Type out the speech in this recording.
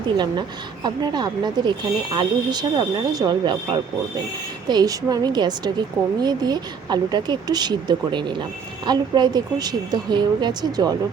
দিলাম না, আপনারা আপনাদের এখানে আলু হিসাবে আপনারা জল ব্যবহার করবেন। তো এই সময় আমি গ্যাসটাকে কমিয়ে দিয়ে আলুটাকে একটু সিদ্ধ করে নিলাম। আলু প্রায় দেখুন সিদ্ধ হয়েও গেছে, জলও।